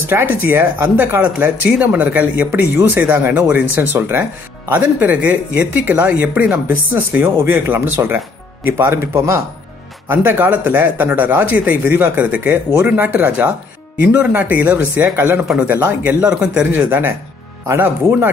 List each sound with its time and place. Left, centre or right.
0.1 s speech: right
10.2 s speech: right